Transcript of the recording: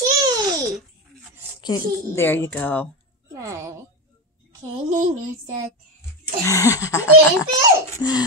There you go. Can you use that?